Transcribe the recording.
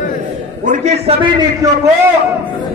उनकी सभी नीतियों को।